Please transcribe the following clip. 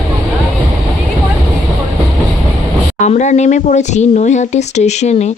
আমরা নেমে পড়েছি নৈহাটি স্টেশনে।